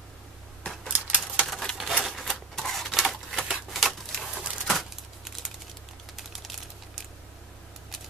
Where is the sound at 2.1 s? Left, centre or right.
Centre.